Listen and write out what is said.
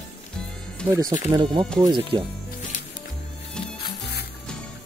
Bom, eles estão comendo alguma coisa aqui, ó.